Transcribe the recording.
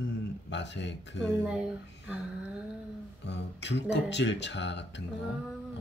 맛의 그 네. 아. 귤 껍질 차 같은 거. 아.